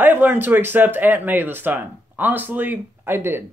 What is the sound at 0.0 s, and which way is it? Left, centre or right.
Speech, right.